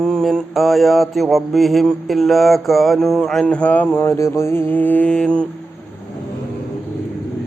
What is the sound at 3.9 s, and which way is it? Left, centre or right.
Mantra, left.